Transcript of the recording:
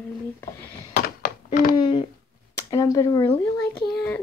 what I mean? And I've been really liking it.